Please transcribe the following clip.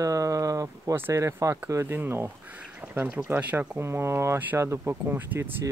Pot să-i refac din nou. Pentru că așa după cum știți,